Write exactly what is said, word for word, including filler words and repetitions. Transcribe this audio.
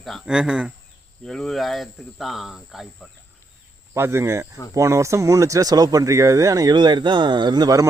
ம்ஹும். எழுபதாயிரத்துக்கு தான் காய் போட்டேன். பார்த்துங்க, போன வருஷம் மூணு லட்ச ரூபா செலவு பண்ணுறீங்க, ஆனால் எழுபதாயிரம் தான் இருந்து வருமானம்.